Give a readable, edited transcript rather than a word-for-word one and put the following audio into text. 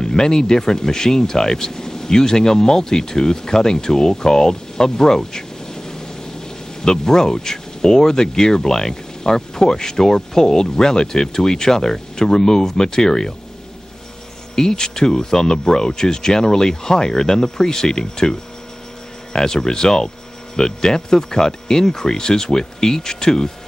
Many different machine types using a multi-tooth cutting tool called a broach. The broach or the gear blank are pushed or pulled relative to each other to remove material. Each tooth on the broach is generally higher than the preceding tooth. As a result, the depth of cut increases with each tooth.